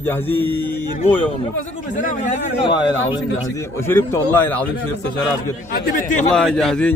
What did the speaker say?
جاهزين مويه ونور، والله العظيم جاهزين، وشربت والله العظيم شربت شراب جد، والله جاهزين.